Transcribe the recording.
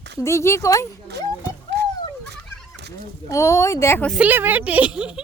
দিঘি কই? ওই দেখো সেলিব্রিটি।